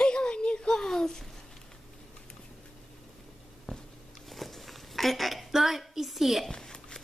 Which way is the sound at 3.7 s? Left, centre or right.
Centre.